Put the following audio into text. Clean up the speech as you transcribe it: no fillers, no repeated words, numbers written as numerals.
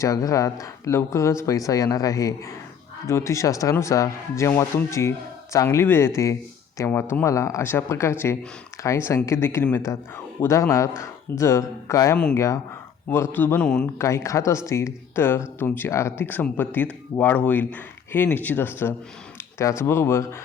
घरात लवकरच पैसा येणार आहे. ज्योतिषशास्त्रानुसार जेव्हा तुमची चांगली वेळ येते तेव्हा तुम्हाला अशा प्रकारचे काही संकेत देखील मिळतात. उदाहरणार्थ, जर काळ्या मुंग्या वर्तुळ बनवून काही खात असतील तर तुमची आर्थिक संपत्तीत वाढ होईल हे निश्चित असतं. त्याचबरोबर.